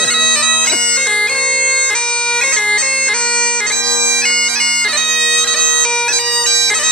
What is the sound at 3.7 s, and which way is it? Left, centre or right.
Bagpipes, centre.